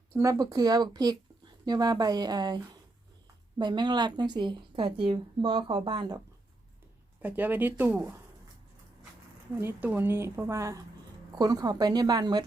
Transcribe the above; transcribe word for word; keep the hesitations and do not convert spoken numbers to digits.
สำหรับบักเขือบักพริกหรือว่าใบไอ ใบแมงลักจังซี่ก็สิบ่เอาเข้าบ้านดอก ก็จะเอาไว้ในตู้ ไว้ในตู้นี้เพราะว่า ขนเข้าไปในบ้านหมด